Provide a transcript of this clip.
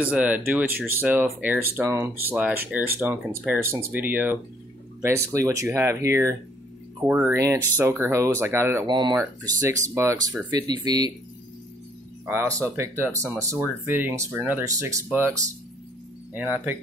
This is a do-it-yourself Airstone slash Airstone comparisons video. Basically what you have here, 1/4 inch soaker hose. I got it at Walmart for $6 for 50 feet. I also picked up some assorted fittings for another $6, and I picked